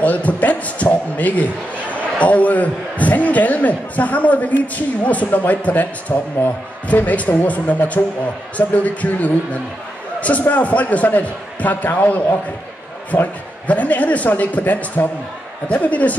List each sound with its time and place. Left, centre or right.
0.0 s a man's voice: left